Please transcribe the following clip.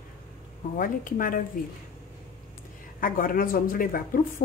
Olha que maravilha. Agora, nós vamos levar pro forno.